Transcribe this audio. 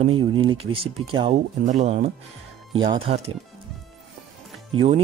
യോനിയിലേക്ക് പ്രവേശിപ്പിക്കാവൂ എന്നുള്ളതാണ് യാഥാർത്ഥ്യം. യോനി.